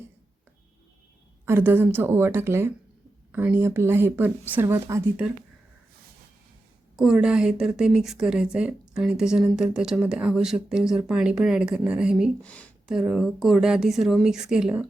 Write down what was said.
अर्धा चमचा ओवा टाकला आहे आणि आपल्याला हे पण सर्वात आधी तर कोरडं आहे तर ते मिक्स करायचं आहे आणि त्याच्यानंतर त्याच्यामध्ये आवश्यकतेनुसार पाणी पण ॲड करणार आहे मी. तर कोरडं आधी सर्व मिक्स केलं.